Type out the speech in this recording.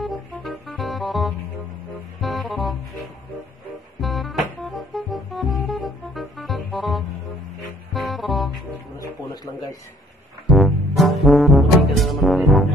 Punas-punas lang guys. Puti ka na naman ulit.